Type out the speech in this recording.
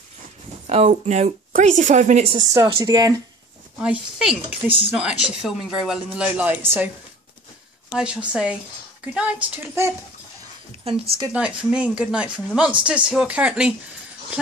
Oh no, crazy 5 minutes has started again. I think this is not actually filming very well in the low light, so I shall say good night, Toodle Pip. And it's good night from me and good night from the monsters who are currently